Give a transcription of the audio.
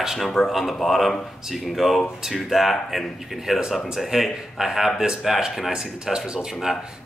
Number on the bottom, so you can go to that and you can hit us up and say, hey, I have this batch, can I see the test results from that?